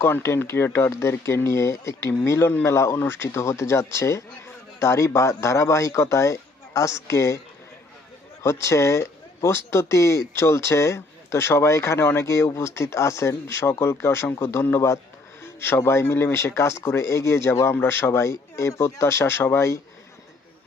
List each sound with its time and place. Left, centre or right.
0.0 s speech: left
8.4 s speech: left